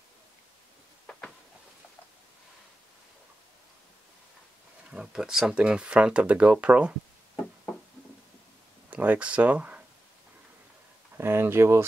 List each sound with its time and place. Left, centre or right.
4.8 s speech: centre
8.9 s speech: centre
11.1 s speech: right